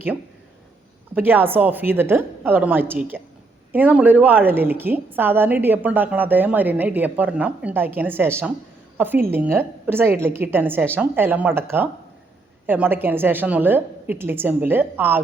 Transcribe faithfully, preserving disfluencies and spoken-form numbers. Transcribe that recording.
അപ്പോൾ gas off ചെയ്തിട്ട് അതവിടെ മാറ്റി വയ്ക്കാം. ഇനി നമ്മളൊരു വാഴയിലേക്ക് സാധാരണ ഇടിയപ്പം ഉണ്ടാക്കണ അതേമാതിരി തന്നെ ഇടിയപ്പം ഒരെണ്ണം ഉണ്ടാക്കിയതിന് ശേഷം ആ ഫില്ലിങ് ഒരു സൈഡിലേക്ക് ഇട്ടതിന് ശേഷം ഇല മടക്കുക. ഇല മടക്കിയതിന് ശേഷം നമ്മൾ ഇഡ്ഡലി ചെമ്പിൽ ആവി.